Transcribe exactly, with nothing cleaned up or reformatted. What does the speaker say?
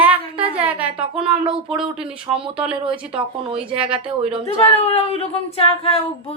একটা জায়গায়, তখনও আমরা উপরে উঠিনি, সমতলে রয়েছি, তখন ওই জায়গাতে ওইরকম চা। হতে পারে ওরা ওই রকম চা খায় অভ্যস্ত।